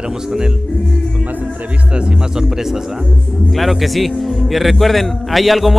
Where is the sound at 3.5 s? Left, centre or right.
Centre.